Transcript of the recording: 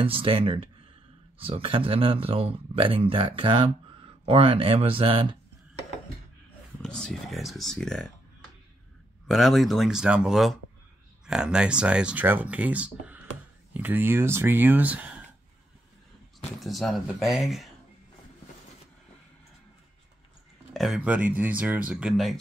Standard. So continentalbedding.com or on Amazon. Let's see if you guys can see that. But I'll leave the links down below. Got a nice size travel case you could use, reuse. Get this out of the bag. Everybody deserves a good night's